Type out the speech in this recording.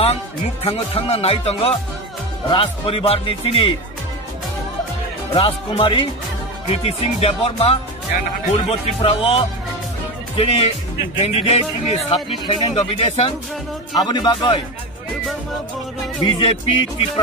Ang mukthango thangna nai tongo Raj poribar ni chini Rajkumari Kriti Singh Debbarma Purbo Tripura o chini candidate chini submit khainai nomination aboni bagoi BJP Tripura.